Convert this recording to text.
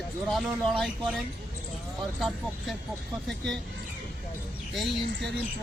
জোরালো লড়াই করেন। সরকার পক্ষের পক্ষ থেকে এই ইন্টারিম।